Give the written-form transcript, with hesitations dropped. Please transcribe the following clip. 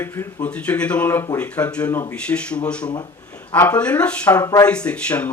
April প্রতিযোগিতামূলক পরীক্ষার জন্য বিশেষ শুভ সময়। আপনাদের জন্য সারপ্রাইজ সেকশন।